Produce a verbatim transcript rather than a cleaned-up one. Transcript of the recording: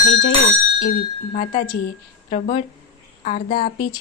થઈ જઈએ એવી માતાજીએ પ્રબળ આરદા આપી છે.